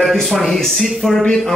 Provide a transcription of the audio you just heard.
Let this one here sit for a bit.